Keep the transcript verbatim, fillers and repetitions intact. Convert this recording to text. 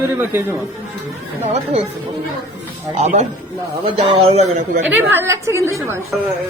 বা কেজুমা। আমার না, আমার জামা ভালো লাগে না খুব একটা। এটাই ভালো লাগছে কিন্তু সুভাষ।